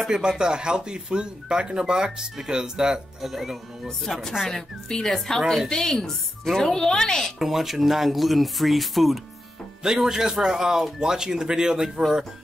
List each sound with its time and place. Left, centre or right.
0.1 s speech: centre
3.2 s speech: centre
4.1 s a woman's voice: centre
7.3 s speech: centre
9.8 s speech: centre